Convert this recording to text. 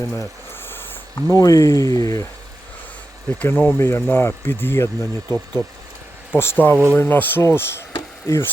Ну і економія на під'єднанні, тобто поставили насос і